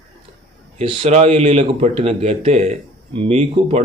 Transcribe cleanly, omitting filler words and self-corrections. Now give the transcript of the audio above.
ఇశ్రాయేలీలకు పట్టిన గతే మీకు.